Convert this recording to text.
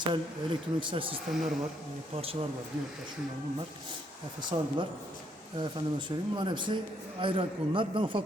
Elektroniksel sistemler var, parçalar var, diyotlar, şunlar bunlar, sargılar. Efendime söyleyeyim. Bunların hepsi ayrı konular. Ben ufak